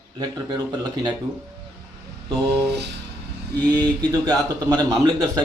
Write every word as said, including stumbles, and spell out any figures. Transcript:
Letter pad ઉપર લખીને આપ્યું, તો એ કીધું કે આ તો તમારે મામલતદાર સાહેબ.